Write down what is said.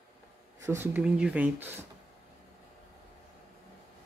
Samsung vende Ventus.